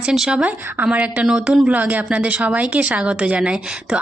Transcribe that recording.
আছেন সবাই? আমার একটা নতুন ব্লগে আপনাদের সবাইকে স্বাগত জানাই। তো।